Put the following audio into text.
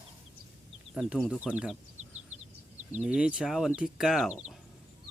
ลั่นทุ่งทุกคนครับ วันนี้เช้าวันที่ 9